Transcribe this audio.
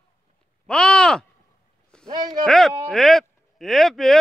Va! Hep, hep, hep, hep.